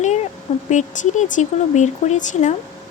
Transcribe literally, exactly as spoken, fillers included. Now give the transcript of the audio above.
পেট চিরে যেগুলো বের করেছিলাম।